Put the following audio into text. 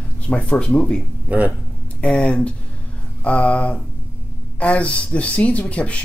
It was my first movie. Right. And as the scenes we kept